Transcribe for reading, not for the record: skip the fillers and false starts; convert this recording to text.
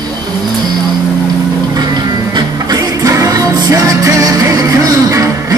Here comes Santa, here comes.